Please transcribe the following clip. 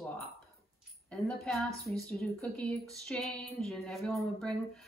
Swap. In the past, we used to do cookie exchange and everyone would bring